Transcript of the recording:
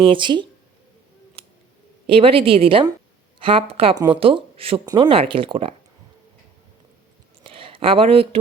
নিয়েছি। এবারে দিয়ে দিলাম হাফ কাপ মতো শুকনো নারকেল কোড়া। আবারও একটু।